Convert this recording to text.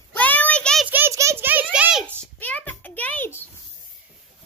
Wait, wait, Gage, Gage, Gage, Gage, Gage! Be right back, Gage!